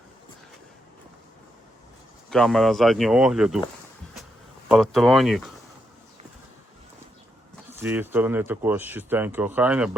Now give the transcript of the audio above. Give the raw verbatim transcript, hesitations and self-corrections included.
Камера заднього огляду, парктронік. З цієї сторони також чистенько, охайно.